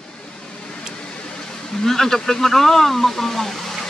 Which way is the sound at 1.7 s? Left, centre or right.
Centre.